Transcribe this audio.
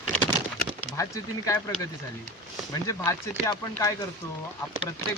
भात शेतीने काय प्रगती झाली म्हणजे भात शेती आपण काय करतो, प्रत्येक.